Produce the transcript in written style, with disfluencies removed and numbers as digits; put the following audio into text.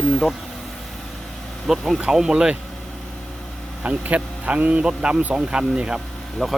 รถของเขาหมดเลย ทั้งแคททั้งรถดำสองคันนี่ครับแล้วเขา